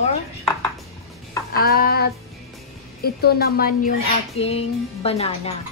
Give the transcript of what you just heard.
At ito naman yung aking banana.